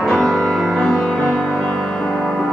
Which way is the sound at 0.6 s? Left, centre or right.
Centre.